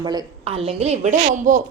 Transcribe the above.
നമ്മൾ അല്ലെങ്കിൽ ഇവിടെ ആകുമ്പോൾ.